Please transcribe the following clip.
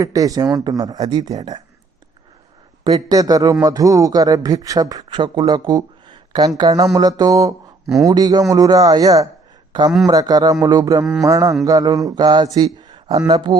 పెట్టేసామంటున్నారు. అది తేడా. పెట్టెదరు మధూకర భిక్ష భిక్షకులకు కంకణములతో మూడిగములు రాయ కమ్రకరములు బ్రహ్మణంగలు కాసి.